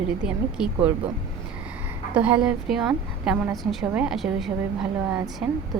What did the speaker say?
দিয়ে আমি কি করব। তো হ্যালো এভরিওয়ান, কেমন আছেন সবাই? আশা করি সবাই ভালো আছেন। তো।